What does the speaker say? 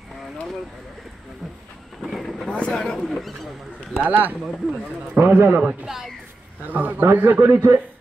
लाला। वहां जाना बाकी। हाँ, बैग रखो नीचे।